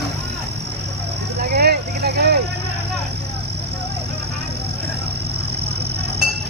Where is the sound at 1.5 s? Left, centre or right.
Right.